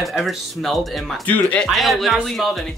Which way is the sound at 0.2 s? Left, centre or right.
Centre.